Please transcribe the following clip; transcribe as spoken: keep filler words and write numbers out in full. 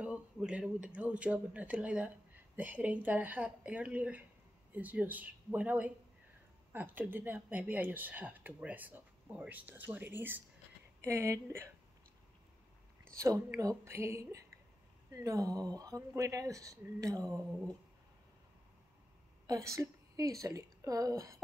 Related with the nose job or nothing like that. The headache that I had earlier is just went away after the nap. Maybe I just have to rest, of course, that's what it is. And so no pain, no hungriness, no, I sleep easily. Uh,